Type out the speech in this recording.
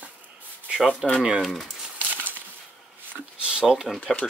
Chopped onion, salt and pepper